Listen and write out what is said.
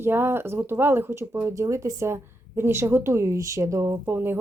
Я зготувала, хочу поділитися, вірніше, готую ще до повної.